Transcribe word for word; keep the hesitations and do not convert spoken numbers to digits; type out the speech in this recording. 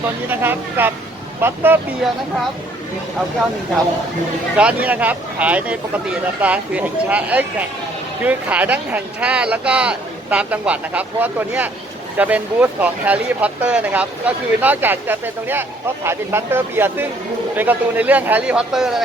ตอนนี้นะครับกับบัตเตอร์เบียร์นะครับ เอาแก้วหนึ่งครับ ร้านนี้นะครับขายในปกติตามคือแห่งชาติเอ้ย คือขายทั้งแห่งชาติแล้วก็ตามจังหวัดนะครับ เพราะว่าตัวเนี้ยจะเป็นบูธของแฮร์รี่พอตเตอร์นะครับ ก็คือนอกจากจะเป็นตรงเนี้ยเขาขายเป็นบัตเตอร์เบียร์ซึ่งเป็นการ์ตูนในเรื่องแฮร์รี่พอตเตอร์แล้ว